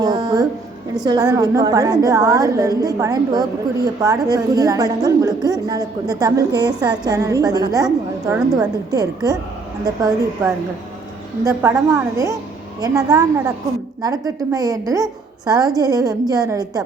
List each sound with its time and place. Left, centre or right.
0.0 s music: centre
0.9 s a woman's voice: centre